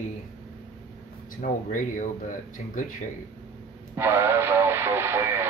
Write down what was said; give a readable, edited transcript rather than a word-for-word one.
It's an old radio, but it's in good shape. My so clean.